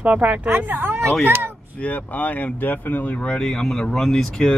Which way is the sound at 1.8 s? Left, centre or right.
Left.